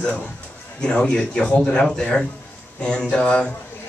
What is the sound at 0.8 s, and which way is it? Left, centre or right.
A man's voice, centre.